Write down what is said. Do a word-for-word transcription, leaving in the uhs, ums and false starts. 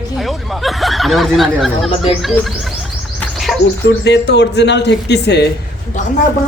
আরে অরিজিনালি হবে। আমরা দেখবি উত্তর দিয়ে তো অরিজিনাল ঠেকতিছে। ডানা।